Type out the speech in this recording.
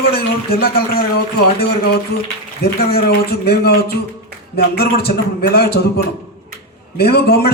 కూడా ఈరోజు జిల్లా కలెక్టర్ గారు కావచ్చు, ఆర్డీఓ గారు కావచ్చు, దినకర్ గారు కావచ్చు, మేము కావచ్చు, మేము అందరూ కూడా చిన్నప్పుడు మీలాగా చదువుకున్నాం. మేము గవర్నమెంట్.